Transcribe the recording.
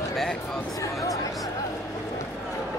The back, all the sponsors.